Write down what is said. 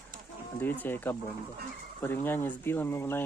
Дивіться, яка бомба. В порівнянні з білими вона.